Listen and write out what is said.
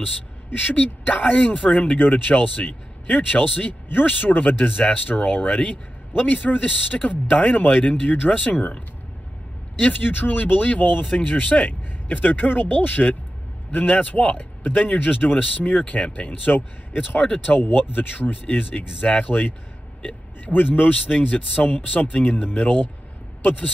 You should be dying for him to go to Chelsea. Here, Chelsea, you're sort of a disaster already. Let me throw this stick of dynamite into your dressing room. If you truly believe all the things you're saying. If they're total bullshit, then that's why. But then you're just doing a smear campaign. So it's hard to tell what the truth is exactly. With most things, it's something in the middle. But the